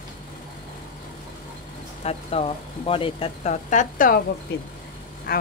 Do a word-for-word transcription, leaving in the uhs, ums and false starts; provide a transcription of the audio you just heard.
ตัดต่อบ่ได้ตัดต่อตัดต่อบ่เป็น